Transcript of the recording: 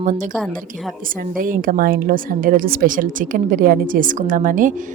ముందుగా అందరికీ happy Sunday. ఇంకా మా ఇంట్లో సండే రోజు స్పెషల్ చికెన్ బిర్యానీ చేసుకుందామని.